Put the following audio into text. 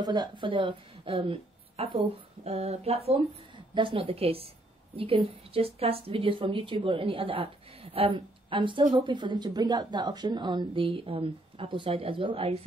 For the Apple platform, that's not the case. You can just cast videos from YouTube or any other app. I'm still hoping for them to bring out that option on the Apple side as well. I